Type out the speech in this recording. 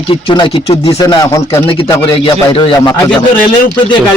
কিচ্ছু না, কিচ্ছু দিছে না, এখন কেমনে কিতা করে গিয়া বাইরে হইয়া মাথা আগে তো রেলের উপরে দিয়ে গাড়ি।